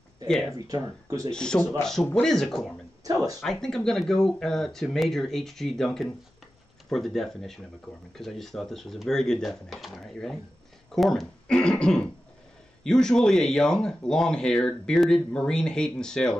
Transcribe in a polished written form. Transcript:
At every turn, because they keep us alive. So what is a corpsman? Tell us. I think I'm going to go to Major H.G. Duncan for the definition of a corpsman, because I just thought this was a very good definition. All right, you ready? Corpsman. Usually a young, long-haired, bearded, Marine-hating sailor.